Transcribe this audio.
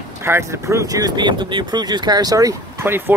Part of the approved used BMW approved used car, sorry, 24.